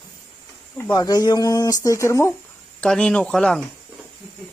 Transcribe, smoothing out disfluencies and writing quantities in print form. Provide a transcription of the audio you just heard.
Bagay yung sticker mo. Kanino ka lang.